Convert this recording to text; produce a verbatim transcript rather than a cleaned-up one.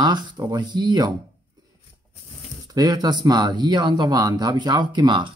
Oder hier. Ich drehe das mal, hier an der Wand habe ich auch gemacht.